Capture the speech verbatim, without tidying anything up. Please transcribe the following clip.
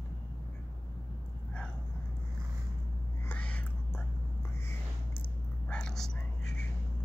Rattlesnake.